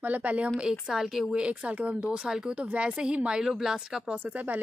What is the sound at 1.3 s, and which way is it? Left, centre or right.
Speech, right.